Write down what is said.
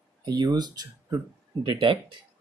used to detect.